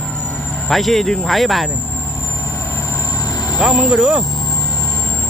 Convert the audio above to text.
ไผสิดึงไผบาดนี่ ลองมึงก็ดู